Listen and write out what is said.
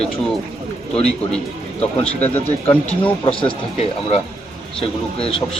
কিছু তৈরি করি, তখন সেটা যাতে কন্টিনিউ প্রসেস থাকে, আমরা সেগুলোকে সব।